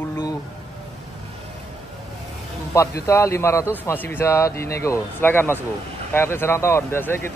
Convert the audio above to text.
4.500.000 masih bisa dinego. Silakan Mas Bu. KRT Serang Tahun. Biasanya kita